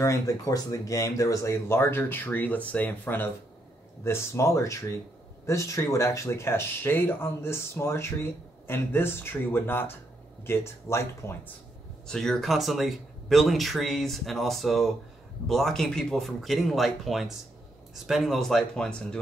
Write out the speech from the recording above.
During the course of the game, there was a larger tree, let's say in front of this smaller tree. This tree would actually cast shade on this smaller tree, and this tree would not get light points. So you're constantly building trees and also blocking people from getting light points, spending those light points and doing